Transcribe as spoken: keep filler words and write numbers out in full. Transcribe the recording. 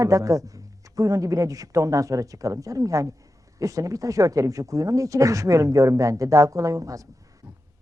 Dakika kuyunun dibine düşüp de ondan sonra çıkalım canım yani. Üstüne bir taş örtelim şu kuyunun da içine düşmeyelim diyorum ben de. Daha kolay olmaz mı?